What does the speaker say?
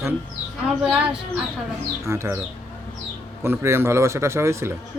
আমার বয়স 18। 18। কোনো প্রেম ভালোবাসা টাসা হয়েছিল?